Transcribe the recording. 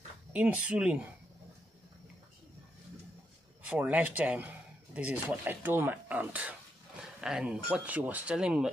Insulin for lifetime. This is what I told my aunt. And what she was telling